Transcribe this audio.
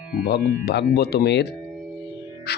ভাগবতমের।